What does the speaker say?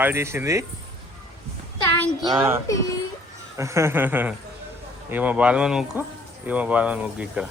Call చేసింది. Thank you. ఏమో బాలమని ముక్కు, ఏమో బాలమని ముగ్గు ఇక్కడ.